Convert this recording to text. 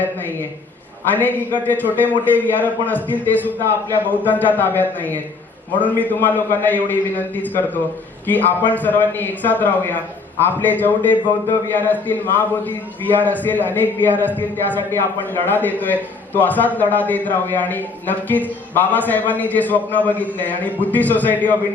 नाहीये. अनेक इकडचे छोटे मोठे विहार पण असतील, ते सुद्धा आपल्या बौद्धांच्या ताब्यात नाही आहेत. म्हणून मी तुम्हा लोकांना एवढी विनंतीच करतो की आपण सर्वांनी एकसाथ राहूया. आपले जेवढे बौद्ध विहार असतील, महाबोधी विहार असेल, अनेक विहार असतील, त्यासाठी आपण लढा देतोय, तो असाच लढा देत राहूया. आणि नक्कीच बाबासाहेबांनी जे स्वप्न बघितलंय आणि Buddhist society of